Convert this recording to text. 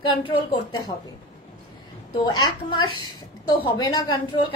Control করতে হবে। তো এক মাস তো হবে না কন্ট্রোল।